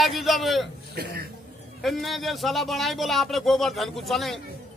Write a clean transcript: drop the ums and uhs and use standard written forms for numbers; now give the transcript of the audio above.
कि जब इनने जो सलाह बनाई, बोला आपने गोवर्धन को चले।